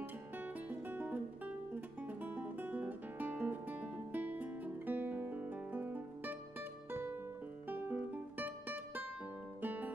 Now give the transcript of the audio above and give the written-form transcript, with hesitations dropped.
(no speech)